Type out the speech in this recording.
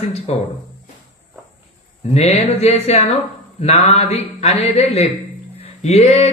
నశించిపోవడం. నేను చేశాను నాది అనేదే లేదు. ఏ.